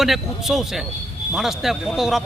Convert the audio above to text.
એક ઉત્સવ છે. માણસને ફોટોગ્રાફ.